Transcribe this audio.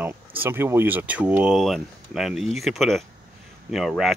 Some people will use a tool, and you could put a, you know, a ratchet.